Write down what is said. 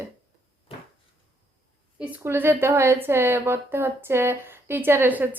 স্কুলে যেতে হয়েছে, পড়তে হচ্ছে, টিচার এসেছে।